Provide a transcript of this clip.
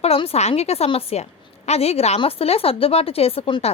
సాంఘిక సమస్య. అది గ్రామస్తులే సర్దుబాటు చేసుకుంటారు.